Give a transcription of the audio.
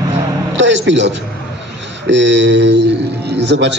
To jest pilot. Zobaczymy.